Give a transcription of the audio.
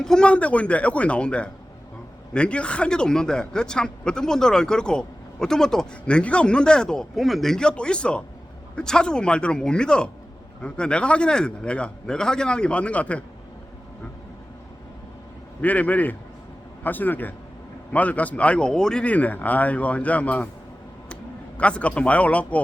통만 되고 있는데 에어컨이 나온대. 냉기가 한 개도 없는데. 그 참 어떤 분들은 그렇고 어떤 분 또 냉기가 없는데 해도 보면 냉기가 또 있어. 차주분 말대로 못 믿어. 그 내가 확인해야 된다. 내가 확인하는 게 맞는 것 같아. 미리 미리 하시는 게 맞을 것 같습니다. 아이고, 5일이네. 아이고, 이제 막 가스값도 많이 올랐고.